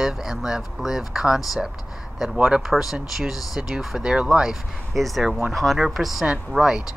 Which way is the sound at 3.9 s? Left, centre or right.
Centre.